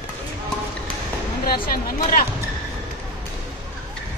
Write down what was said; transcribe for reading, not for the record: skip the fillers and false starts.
One Harshan, one more.